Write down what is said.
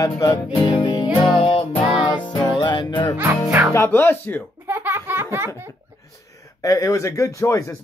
Epithelial, muscle, and nerve. God bless you. It was a good choice. This